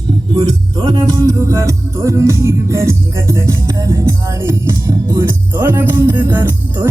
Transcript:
കുരുത്തോല കൊണ്ട് കറുത്തൊരു കരിങ്കച്ച കെട്ടണ കാളി, കുരുത്തോല കൊണ്ട് കറുത്തൊരു.